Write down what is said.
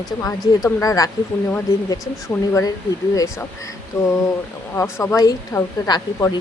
আর যেহেতু আমরা রাখি পূর্ণিমা দিন গেছিলাম, শনিবারের ভিডিও এসব, তো সবাই ঠাকুরকে রাখি পরিয়ে।